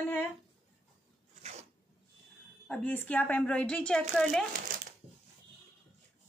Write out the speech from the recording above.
है। अब ये इसकी आप एम्ब्रॉयडरी चेक कर लें।